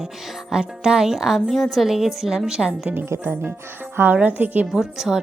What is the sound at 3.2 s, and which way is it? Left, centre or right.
Speech, right.